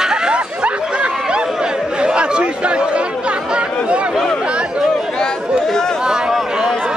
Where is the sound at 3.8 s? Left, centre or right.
Right.